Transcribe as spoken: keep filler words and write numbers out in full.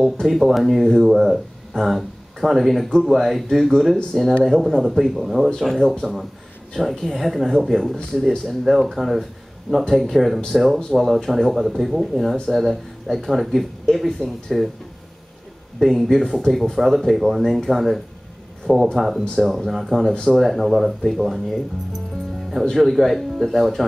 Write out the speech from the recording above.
People I knew who were uh, kind of in a good way do-gooders, you know, they're helping other people, and they're always trying to help someone. Trying, yeah, how can I help you? Let's do this. And they were kind of not taking care of themselves while they were trying to help other people, you know, so they, they kind of give everything to being beautiful people for other people and then kind of fall apart themselves. And I kind of saw that in a lot of people I knew. And it was really great that they were trying.